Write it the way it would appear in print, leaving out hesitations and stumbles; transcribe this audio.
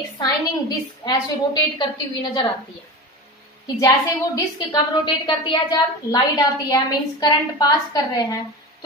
Shining disc ऐसे rotate करती हुई नजर आती है कि जैसे वो डिस्क कब रोटेट करती है, जब लाइट आती है, means current pass कर रहे हैं।